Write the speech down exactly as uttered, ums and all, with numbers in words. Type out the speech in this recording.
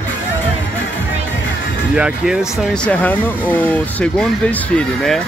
E aqui eles estão encerrando o segundo desfile, né?